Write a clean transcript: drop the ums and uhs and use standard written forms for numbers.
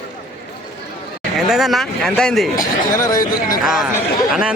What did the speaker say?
ఎంతైందన్నా? ఎంత అయింది అన్న?